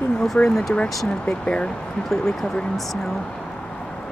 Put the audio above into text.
Looking over in the direction of Big Bear, completely covered in snow.